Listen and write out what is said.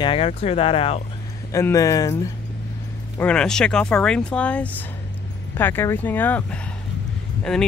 Yeah, I gotta clear that out. And then we're gonna shake off our rainflies, pack everything up, and then